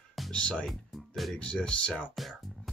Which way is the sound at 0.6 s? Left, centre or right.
Centre.